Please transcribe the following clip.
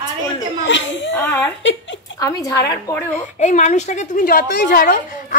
আর আমি ঝাড়ার পরেও এই মানুষটাকে তুমি যতই ঝাড়ো।